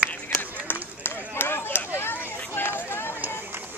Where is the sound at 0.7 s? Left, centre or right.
Left.